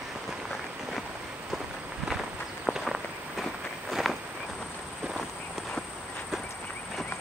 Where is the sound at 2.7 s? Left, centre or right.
Centre.